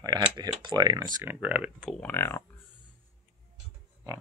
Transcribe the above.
I have to hit play and it's going to grab it and pull one out. Well,